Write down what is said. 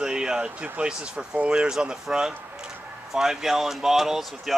The two places for four-wheelers on the front, 5-gallon bottles with the